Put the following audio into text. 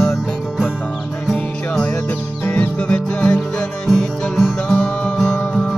तैनू पता नहीं शायद इश्क विच इंज नहीं चलदा।